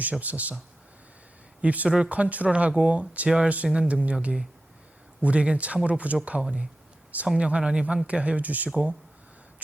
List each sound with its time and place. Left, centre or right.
0.0 s speech: right
1.6 s speech: right